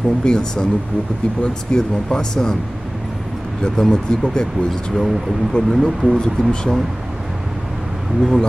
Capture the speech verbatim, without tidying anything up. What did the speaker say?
Compensando um pouco aqui para o lado esquerdo, vamos passando. Já estamos aqui, qualquer coisa. Se tiver algum problema, eu pouso aqui no chão, curvo lá.